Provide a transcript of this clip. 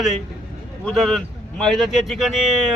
उदाहरण महिला त्या ठिकाणी.